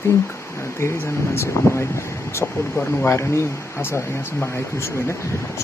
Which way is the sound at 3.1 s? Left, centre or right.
Left.